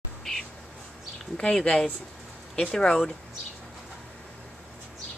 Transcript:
Okay, you guys, hit the road.